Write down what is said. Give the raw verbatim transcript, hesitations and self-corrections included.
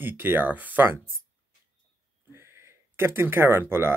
E K R fans. Captain Kieron Pollard.